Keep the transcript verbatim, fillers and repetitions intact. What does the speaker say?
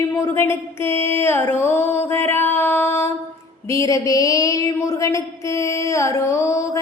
முருகனுக்கு அரோகரா. வீரவேல் முருகனுக்கு அரோகரா.